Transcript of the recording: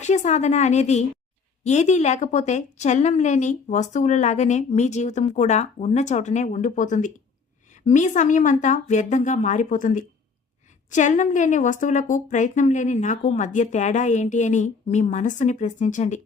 లక్ష్య సాధన అనేది ఏదీ లేకపోతే చలనం లేని వస్తువులలాగానే మీ జీవితం కూడా ఉన్న చోటనే ఉండిపోతుంది. మీ సమయం అంతా వ్యర్థంగా మారిపోతుంది. చలనం లేని వస్తువులకు ప్రయత్నం లేని నాకు మధ్య తేడా ఏంటి అని మీ మనస్సుని ప్రశ్నించండి.